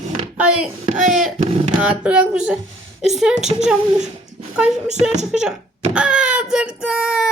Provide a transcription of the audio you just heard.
Hayır, hayır. Rahat bırak bizi. Üstüne çıkacağım, dur. Kardeşim, üstüne çıkacağım. Aa, dırdım.